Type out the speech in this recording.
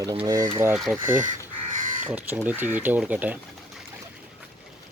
നമ്മൾ പ്രാക്കൾക്ക് കുറച്ചും കൂടി തീറ്റ കൊടുക്കട്ടെ.